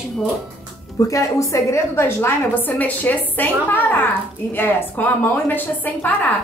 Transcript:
Vou. Porque o segredo da slime é você mexer sem parar. Com a mão e mexer sem parar.